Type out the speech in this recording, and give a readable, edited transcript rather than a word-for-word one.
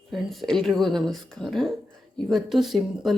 Friends, ಎಲ್ರಿಗೂ ನಮಸ್ಕಾರ. ಇವತ್ತು ಸಿಂಪಲ್.